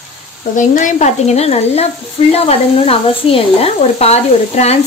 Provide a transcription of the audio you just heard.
இப்போ வெங்காயம் பார்த்தீங்கன்னா நல்லா ஃபுல்லாக வதங்கணும்னு அவசியம் இல்லை. ஒரு பாதி ஒரு